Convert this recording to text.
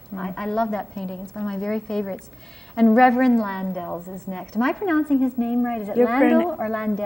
I love that painting. It's one of my very favorites. And Reverend Landells is next. Am I pronouncing his name right? Is it Landell or Landell?